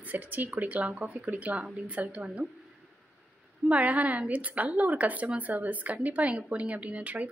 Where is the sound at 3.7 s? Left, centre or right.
Right.